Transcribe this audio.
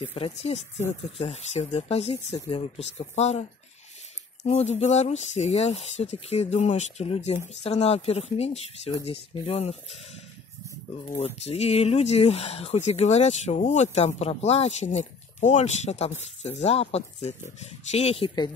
Протесты, вот эта псевдооппозиция для выпуска пара. Ну вот в Беларуси я все-таки думаю, что люди... Страна, во-первых, меньше, всего 10 миллионов. Вот. И люди хоть и говорят, что вот там проплаченные, Польша, там Запад, это, Чехи, 5.